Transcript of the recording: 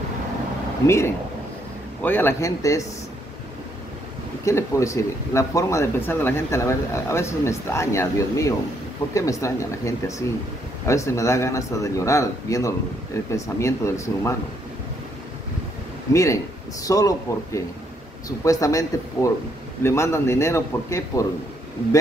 Miren, oiga, la gente es, ¿qué le puedo decir? La forma de pensar de la gente a veces me extraña, Dios mío. ¿Por qué me extraña la gente así? A veces me da ganas hasta de llorar viendo el pensamiento del ser humano. Miren, solo porque supuestamente le mandan dinero, ¿por qué? Por ver.